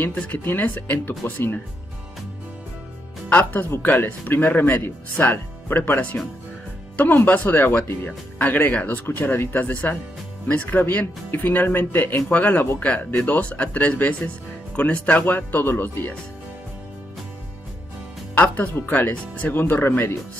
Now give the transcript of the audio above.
Que tienes en tu cocina. Aftas bucales, primer remedio, sal. Preparación. Toma un vaso de agua tibia, agrega 2 cucharaditas de sal, mezcla bien y finalmente enjuaga la boca de 2 a 3 veces con esta agua todos los días. Aftas bucales, segundo remedio,